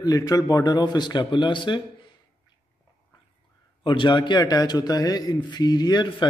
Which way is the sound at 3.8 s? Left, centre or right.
Left.